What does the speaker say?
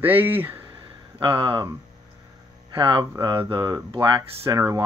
They have the black center line.